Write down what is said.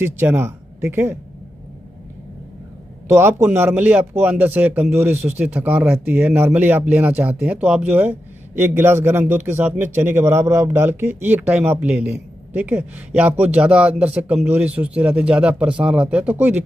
चना, ठीक है। तो आपको नॉर्मली आपको अंदर से कमजोरी, सुस्ती, थकान रहती है, नॉर्मली आप लेना चाहते हैं तो आप जो है एक गिलास गर्म दूध के साथ में चने के बराबर आप डाल के एक टाइम आप ले लें, ठीक है। या आपको ज़्यादा अंदर से कमजोरी, सुस्ती रहती है, ज़्यादा परेशान रहते हैं तो कोई दिक्कत।